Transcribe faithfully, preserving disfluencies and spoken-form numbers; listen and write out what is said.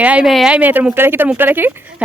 এই মেয়ে, এই মেয়ে, তোর মুখটা দেখি, তোর মুখটা দেখি।